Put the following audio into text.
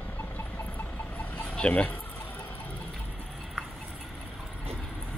Idziemy.